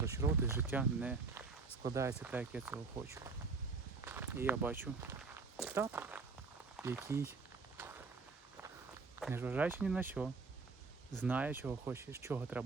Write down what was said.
Розчаровуватись, життя не складається так, як я цього хочу. І я бачу тата, який, незважаючи ні на що, знає, чого хоче, чого треба.